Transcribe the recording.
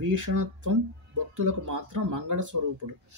భీషణత్వం భక్తులకు మాత్రం మంగళ స్వరూపుడు.